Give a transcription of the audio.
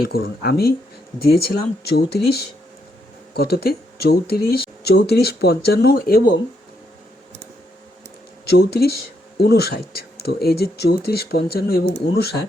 করুন, আমি দিয়েছিলাম 34 কততে, 34, 34 55 এবং 34 59। তো এই যে 34 55 এবং 59।